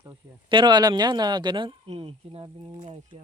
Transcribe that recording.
Ito siya. Pero alam niya na ganun. Sinabi niya siya.